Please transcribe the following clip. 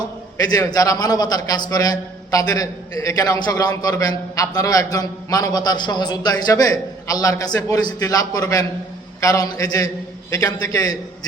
এই যে যারা মানবতার কাজ করে তাদের এখানে অংশগ্রহণ করবেন। আপনারাও একজন মানবতার সহযোদ্ধা হিসাবে আল্লাহর কাছে পরিচিতি লাভ করবেন। কারণ এই যে এখান থেকে।